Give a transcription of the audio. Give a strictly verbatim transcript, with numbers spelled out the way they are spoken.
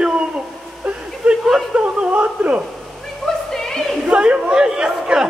Você encostou no outro! Não encostei! Saiu faísca!